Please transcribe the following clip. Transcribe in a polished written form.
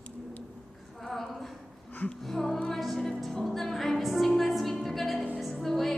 Come home. I should have told them I was sick last week. They're gonna think this is the way.